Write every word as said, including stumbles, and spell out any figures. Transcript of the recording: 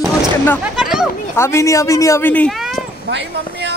Launch करना। अभी नहीं, अभी नहीं, अभी नहीं। भाई मम्मी।